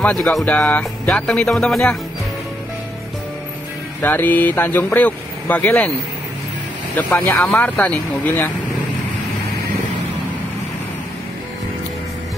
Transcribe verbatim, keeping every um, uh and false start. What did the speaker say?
Juga udah datang nih teman-teman ya. Dari Tanjung Priok, Bagelen. Depannya Amarta nih mobilnya.